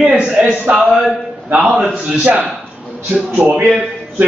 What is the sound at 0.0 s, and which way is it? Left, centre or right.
Speech, right.